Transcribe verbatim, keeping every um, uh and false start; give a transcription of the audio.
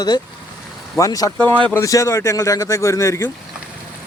വൻ ശക്തമായ പ്രതിഷേധമായിട്ട് ഞങ്ങൾ രംഗത്തേക്ക് വരുന്നതായിരിക്കും.